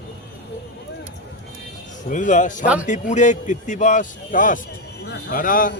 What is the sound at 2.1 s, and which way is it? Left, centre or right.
A man's voice, left.